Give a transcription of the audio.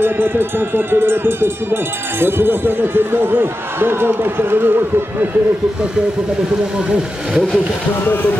La Bretagne, c'est un centre de la piste, ce qu'il va pouvoir permettre Mangeron. Mangeron va intervenir, c'est très serré, c'est très serré pour Sébastien Mangeron. Ok, cherche un mètre.